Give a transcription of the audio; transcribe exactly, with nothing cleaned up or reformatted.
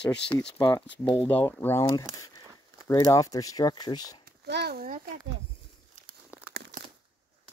Their seat spots bowled out round right off their structures. Whoa, look at this.